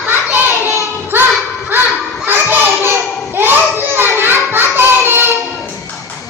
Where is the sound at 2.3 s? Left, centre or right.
Right.